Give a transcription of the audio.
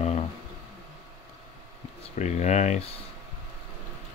It's pretty nice.